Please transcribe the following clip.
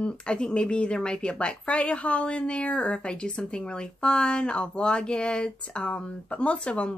I think maybe there might be a Black Friday haul in there, or if I do something really fun, I'll vlog it. But most of them